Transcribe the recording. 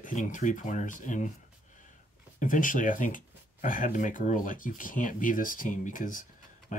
Hitting three-pointers, and eventually I think I had to make a rule, like, you can't be this team because my